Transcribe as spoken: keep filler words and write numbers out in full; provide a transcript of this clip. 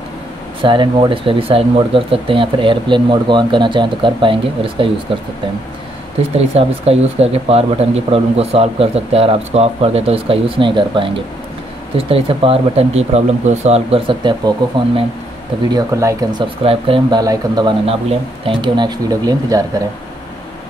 Silent mode, इस पर भी साइलेंट मोड कर सकते हैं या फिर एयरप्लेन मोड को ऑन करना चाहें तो कर पाएंगे और इसका यूज़ कर सकते हैं। तो इस तरीके से आप इसका यूज़ करके पावर बटन की प्रॉब्लम को सॉल्व कर सकते हैं। अगर आप इसको ऑफ कर दें तो इसका यूज़ नहीं कर पाएंगे। तो इस तरीके से पावर बटन की प्रॉब्लम को सॉल्व कर सकते हैं पोको फ़ोन में। तो वीडियो को like and subscribe करें, बेल आइकन दबाना ना भूलें। Thank you. Next video के लिए इंतजार करें।